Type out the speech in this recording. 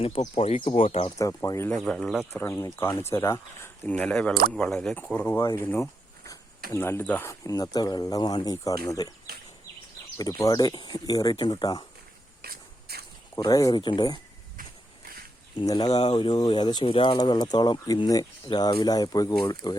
ഞാനിപ്പോൾ പുഴയ്ക്ക് പോകട്ടെ. അവിടുത്തെ പുഴയിലെ വെള്ളം എത്ര കാണിച്ചു തരാം. ഇന്നലെ വെള്ളം വളരെ കുറവായിരുന്നു. എന്നാലിതാ ഇന്നത്തെ വെള്ളമാണ് ഈ കാണുന്നത്. ഒരുപാട് ഏറിയിട്ടുണ്ട് കേട്ടോ, കുറേ ഏറിയിട്ടുണ്ട്. ഇന്നലെ ഒരു ഏകദേശം ഒരാളെ വെള്ളത്തോളം ഇന്ന് രാവിലെ ആയപ്പോഴേക്ക്.